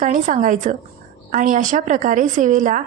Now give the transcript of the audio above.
ठिकाणी सांगायचं आणि अशा प्रकारे सेवेला.